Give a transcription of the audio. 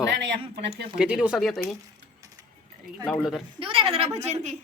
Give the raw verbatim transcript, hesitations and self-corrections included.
नाही नाही, आपण पुन्हा फेकून किती दिवसात येत ही लावलं तर? देऊ द्या का जरा भजी आणि ती.